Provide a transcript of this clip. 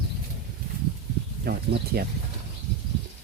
ยอดมะเทียด